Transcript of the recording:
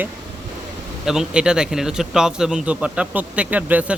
এবং এটা দেখেন, এটা হচ্ছে টপস এবং দোপাট্টা। প্রত্যেকটা ড্রেসের।